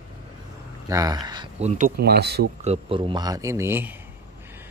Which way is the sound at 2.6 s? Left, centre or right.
Right.